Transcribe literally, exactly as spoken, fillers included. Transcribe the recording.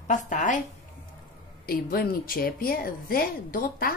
Pastaj i bëjmë një qepje dhe do ta.